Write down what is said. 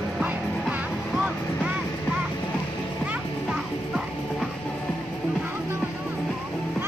7, 8, 1, 2, 3, 4, 5, 6, 7, 8.